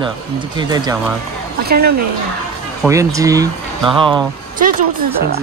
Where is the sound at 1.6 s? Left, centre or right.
Right.